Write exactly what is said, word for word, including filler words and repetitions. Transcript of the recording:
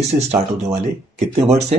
से स्टार्ट होने वाले कितने वर्ड्स हैं?